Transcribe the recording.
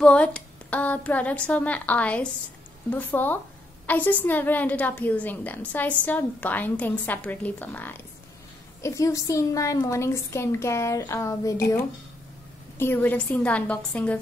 Bought products for my eyes before. I just never ended up using them, so I stopped buying things separately for my eyes. If you've seen my morning skincare video, you would have seen the unboxing of